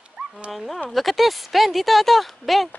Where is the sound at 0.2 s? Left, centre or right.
Right.